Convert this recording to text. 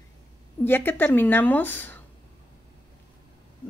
Ya que terminamos.